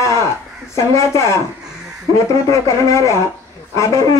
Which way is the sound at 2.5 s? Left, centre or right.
Left.